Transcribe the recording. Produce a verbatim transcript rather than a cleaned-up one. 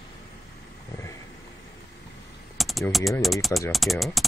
네. 이 기계는 여기까지 할게요.